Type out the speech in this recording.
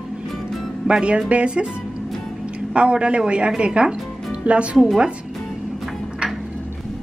Varias veces. Ahora le voy a agregar las uvas.